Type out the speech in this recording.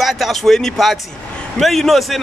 Invite us for any party, make you know say.